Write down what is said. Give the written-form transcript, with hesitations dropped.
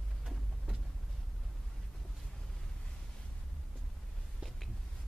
Okay.